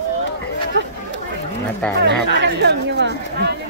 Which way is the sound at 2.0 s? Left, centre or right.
Right.